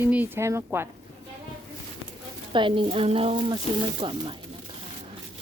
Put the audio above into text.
ที่นี่ใช้ไม้กวาด ไปหนึ่งอันแล้วมาซื้อไม้กวาดใหม่นะคะ